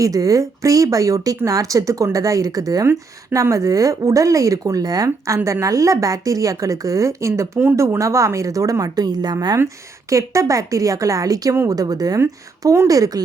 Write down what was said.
இது ப்ரீபயோட்டிக் நார்ச்சத்து கொண்டதாக இருக்குது. நமது உடலில் இருக்கும்ல அந்த நல்ல பாக்டீரியாக்களுக்கு இந்த பூண்டு உணவாக அமைகிறதோடு மட்டும் இல்லாமல் கெட்ட பாக்டீரியாக்களை அழிக்கவும் உதவுது. பூண்டு இருக்குல்ல.